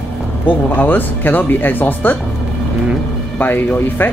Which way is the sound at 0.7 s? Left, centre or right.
Left.